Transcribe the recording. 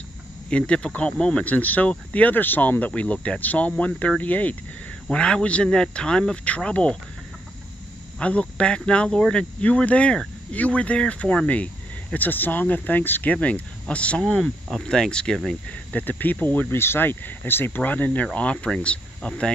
in difficult moments. And so the other psalm that we looked at, Psalm 138, when I was in that time of trouble, I look back now, Lord, and you were there. You were there for me. It's a song of thanksgiving, a psalm of thanksgiving that the people would recite as they brought in their offerings of thanksgiving.